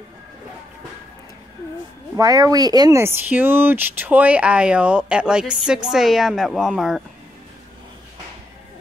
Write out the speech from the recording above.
Why are we in this huge toy aisle at like 6 a.m. at Walmart?